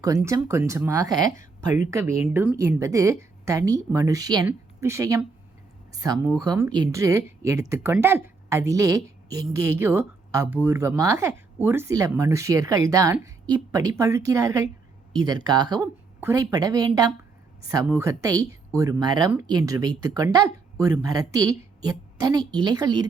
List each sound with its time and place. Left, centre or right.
0.0 s a woman's voice: centre